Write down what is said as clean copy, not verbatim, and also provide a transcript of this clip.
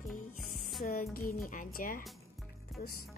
Oke, segini aja. Terus.